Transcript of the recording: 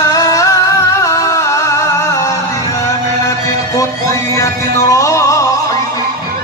آمنة قدسية راحم.